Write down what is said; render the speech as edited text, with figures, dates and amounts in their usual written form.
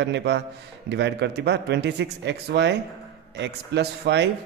करने पा, डिवाइड करती बा 26xy x plus 5।